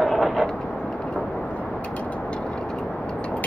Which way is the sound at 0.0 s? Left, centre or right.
Centre.